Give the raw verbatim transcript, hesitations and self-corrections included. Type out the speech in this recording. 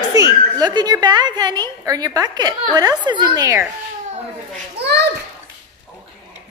See, look in your bag, honey, or in your bucket. What else is in there? Look!